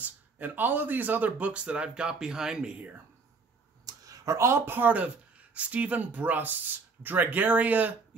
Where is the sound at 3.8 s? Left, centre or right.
Right.